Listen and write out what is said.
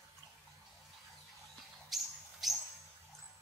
(no speech)